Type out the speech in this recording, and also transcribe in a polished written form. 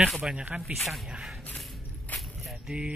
Kebanyakan pisang ya. Jadi